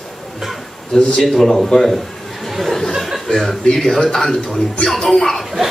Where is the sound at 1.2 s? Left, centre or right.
Centre.